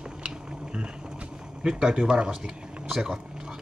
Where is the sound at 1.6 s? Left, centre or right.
Right.